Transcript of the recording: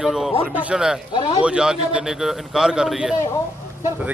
जो परमिशन है वो यहाँ की देने का इनकार कर रही है।